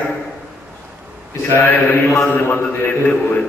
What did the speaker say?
इस आयत करीमा से मदद लेते हुए।